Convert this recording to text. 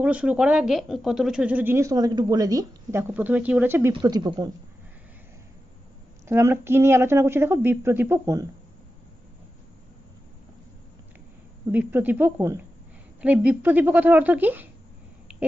শুরু করার আগে কতগুলো ছোটো ছোটো জিনিস তোমাদেরকে একটু বলে দিই। দেখো প্রথমে কি বলেছে, বিপ্রতীপ কোণ। তাহলে আমরা কী নিয়ে আলোচনা করছি দেখো, বিপ্রতীপ কোণ। বিপ্রতীপ কোণ, তাহলে বিপ্রতীপ কথার অর্থ কি?